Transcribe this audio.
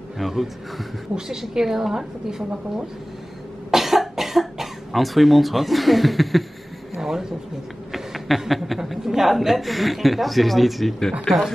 Heel goed. Hoest eens een keer heel hard, dat hij van wakker wordt. Hand voor je mond, schat. Nou hoor, dat hoeft niet. Ja, net toen ik ging Ze is niet ziek.